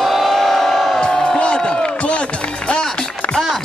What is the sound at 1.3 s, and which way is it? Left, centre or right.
Music, left.